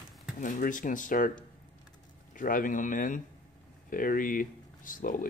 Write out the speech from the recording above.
And then we're just going to start driving them in very slowly.